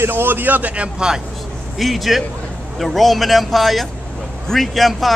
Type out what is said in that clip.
And all the other empires, Egypt, the Roman Empire, Greek Empire.